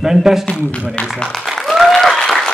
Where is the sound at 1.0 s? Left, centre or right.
Left.